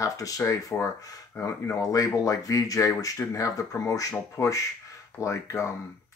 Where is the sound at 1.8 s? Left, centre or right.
Left.